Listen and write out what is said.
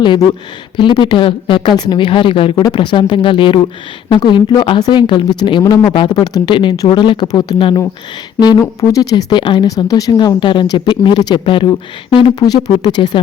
లేదు. పెళ్లిపీట ఎక్కాల్సిన విహారీ గారు కూడా ప్రశాంతంగా లేరు. నాకు ఇంట్లో ఆశ్రయం కల్పించిన యమునమ్మ బాధపడుతుంటే నేను చూడలేకపోతున్నాను. నేను పూజ చేస్తే ఆయన సంతోషంగా ఉంటారని చెప్పి మీరు చెప్పారు. నేను పూజ పూర్తి చేశాను.